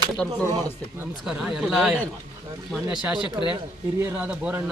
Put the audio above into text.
ನಮಸ್ಕಾರ ಎಲ್ಲ ಮಾನ್ಯ ಶಾಸಕರೇ, ಹಿರಿಯರಾದ ಬೋರಣ್ಣ.